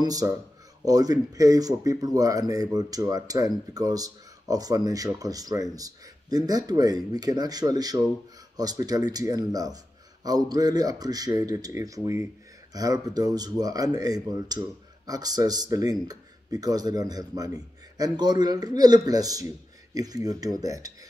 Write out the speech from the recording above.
Sponsor or even pay for people who are unable to attend because of financial constraints. In that way, we can actually show hospitality and love. I would really appreciate it if we help those who are unable to access the link because they don't have money. And God will really bless you if you do that.